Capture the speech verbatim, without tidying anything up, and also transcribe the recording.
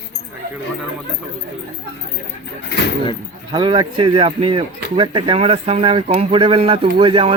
এক দেড় ঘন্টার মধ্যে সব বুঝতে পেরেছি। ভালো লাগছে যে আপনি খুব একটা ক্যামেরার সামনে আমি কমফোর্টেবল না, তবুও যে আমার।